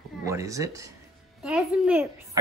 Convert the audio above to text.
What is it? There's a moose.